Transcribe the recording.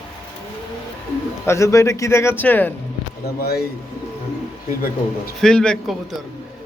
রাশেদ ভাই, এটা কি দেখাচ্ছেন? এটা ভাই ফিলব্যাক কবুতর। ফিলব্যাক কবুতর।